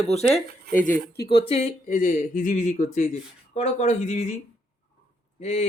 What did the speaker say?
বসে এই যে কি করছে, এই যে হিজিবিজি করছে, এই যে করো করো হিজিবিজি। এই।